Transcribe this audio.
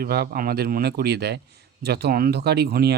আবির্ভাব আমাদের মনে করিয়ে দেয়, যত অন্ধকারই ঘনিয়ে।